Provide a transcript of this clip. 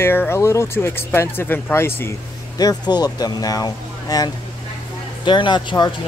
They're a little too expensive and pricey. They're full of them now, and they're not charging.